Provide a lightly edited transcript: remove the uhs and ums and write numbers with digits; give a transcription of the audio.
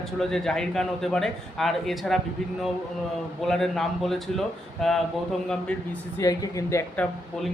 ছিল যে জাহির খান হতে পারে। আর এছাড়া বিভিন্ন বোলারের নাম বলেছিল গৌতম গম্ভীর বিসিসিআইকে, কিন্তু একটা বোলিং।